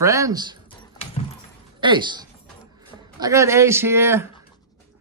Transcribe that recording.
Friends, Ace. I got Ace here.